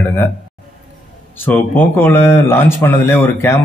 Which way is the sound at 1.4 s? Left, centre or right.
Centre.